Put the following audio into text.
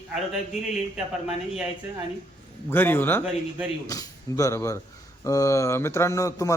Advertise दिलेली, त्याप्रमाणे यायचं आणि घरी येऊ ना? घरी येऊन. बरं बरं. मित्रांनो, तुम्हाला.